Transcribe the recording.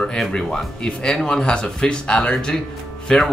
Everyone. If anyone has a fish allergy, fair.